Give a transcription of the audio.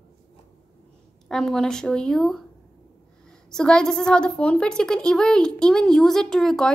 I'm gonna show you. So guys, this is how the phone fits. You can even use it to record.